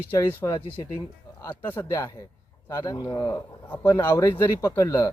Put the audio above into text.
40 फळाची सेटिंग आत्ता सध्या आहे. साधारण आपण ॲव्हरेज जरी पकडलं.